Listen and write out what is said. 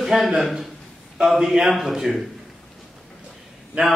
Independent of the amplitude. Now,